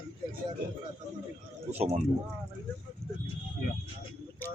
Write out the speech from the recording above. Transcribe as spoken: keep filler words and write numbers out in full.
પૂછો મન.